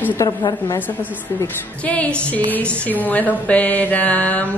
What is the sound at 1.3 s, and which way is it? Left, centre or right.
Speech, left.